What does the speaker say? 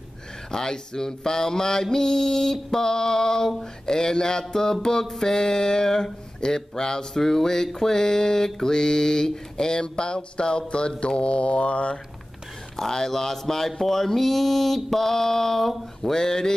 I soon found my meatball, and at the book fair, it browsed through it quickly and bounced out the door. I lost my poor meatball. Where did